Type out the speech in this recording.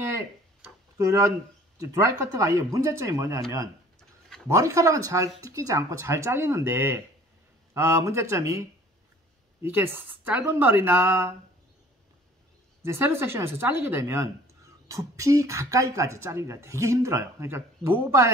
그런 드라이 커트 가위의 문제점이 뭐냐면 머리카락은 잘 뜯기지 않고 잘 잘리는데 문제점이 이게 짧은 머리나 이제 세로 섹션에서 잘리게 되면 두피 가까이까지 자르기가 되게 힘들어요. 그러니까 모발.